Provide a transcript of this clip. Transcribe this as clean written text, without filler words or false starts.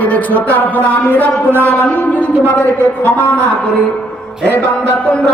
দেখছো, তারপর আমি রাব্বুল আলামিন যদি তোমাদেরকে ক্ষমা না করি, হে বান্দা তোমরা।